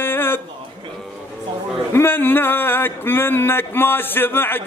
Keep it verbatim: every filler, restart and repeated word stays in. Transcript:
منك منك ما شبع.